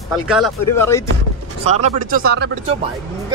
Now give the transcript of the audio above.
തൽക്കാലം ഒരു വെറൈറ്റി. സാറിനെ പിടിച്ചോ, സാറിനെ പിടിച്ചോ. ഭയങ്കര.